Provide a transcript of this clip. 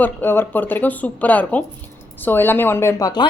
Work பொறுத்த வரைக்கும் சூப்பராக இருக்கும். ஸோ எல்லாமே one by one பார்க்கலாம்.